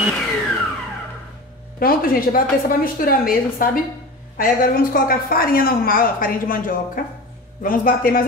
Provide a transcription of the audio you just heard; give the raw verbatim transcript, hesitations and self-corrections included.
Pronto, gente, eu bater só pra misturar mesmo, sabe? Aí agora vamos colocar farinha normal, a farinha de mandioca. Vamos bater mais